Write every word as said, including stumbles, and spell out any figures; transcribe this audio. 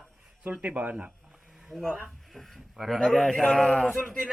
Sulti ba na? Para Yan na guys, ah,